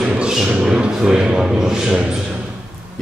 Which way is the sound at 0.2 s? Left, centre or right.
Centre.